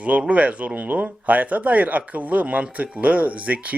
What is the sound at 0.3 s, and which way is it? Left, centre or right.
A man's voice, right.